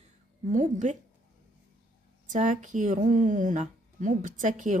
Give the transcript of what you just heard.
مبتكرون. مبتكرون.